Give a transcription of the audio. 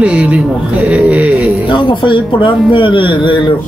Le E. Ia ka fai po le a le mea le.